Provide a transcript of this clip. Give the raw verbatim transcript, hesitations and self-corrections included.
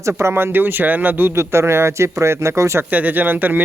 प्रमाण देऊन शेळ्यांना दूध उतरवण्याचे प्रयत्न करू शकता. त्याच्यानंतर.